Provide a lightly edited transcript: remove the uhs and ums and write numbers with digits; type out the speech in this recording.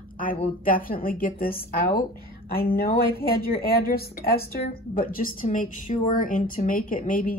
I will definitely get this out. I know I've had your address, Esther, but just to make sure and to make it maybe